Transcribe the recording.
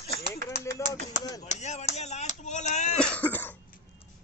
एक रन ले लो सिंगल। बढ़िया बढ़िया, लास्ट बॉल है।